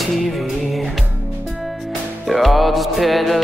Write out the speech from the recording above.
TV. They're all just.